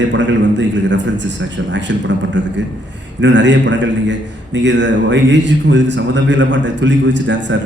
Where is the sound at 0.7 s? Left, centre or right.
Right.